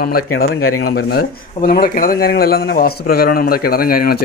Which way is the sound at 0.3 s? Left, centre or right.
Left.